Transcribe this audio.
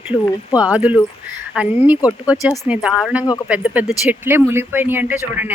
చెట్లు, పాదులు అన్నీ కొట్టుకొచ్చేస్తున్నాయి దారుణంగా. ఒక పెద్ద పెద్ద చెట్లే మునిగిపోయినాయి అంటే చూడండి.